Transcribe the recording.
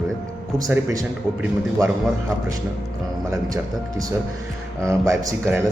खूप सारे पेशंट OPDमध्ये वारंवार हा प्रश्न मला विचारतात की सर, बायोप्सी करायला.